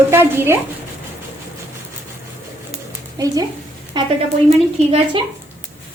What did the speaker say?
গোটা জিরে, এই যে এতটা পরিমাণে ঠিক আছে।